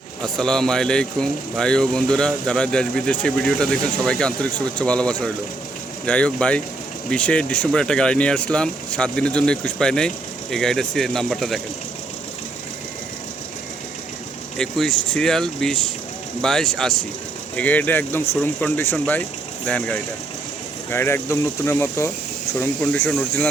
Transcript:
আসসালামু আলাইকুম ভাই ও বন্ধুরা, যারা দেশ বিদেশে ভিডিওটা দেখছেন সবাইকে আন্তরিক শুভেচ্ছা ভালোবাসা রইল। যাই হোক ভাই, 20শে ডিসেম্বর একটা গাড়ি নিয়ে আসলাম, 7 দিনের জন্য 21 পাই নাই। এই গাড়িটার নাম্বারটা দেখেন, 21 সিরিয়াল 20 22 80। এই গাড়িটা একদম শোরুম কন্ডিশন ভাই, দেখেন গাড়িটা একদম নতুনের মতো, showroom condition, original.